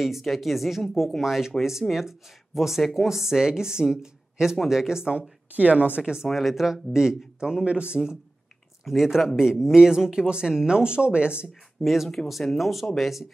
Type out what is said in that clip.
Que é que exige um pouco mais de conhecimento, você consegue sim responder a questão, que a nossa questão é a letra B. Então, número 5, letra B. Mesmo que você não soubesse,